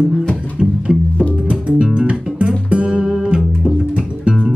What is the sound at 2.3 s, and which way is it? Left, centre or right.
Music, right.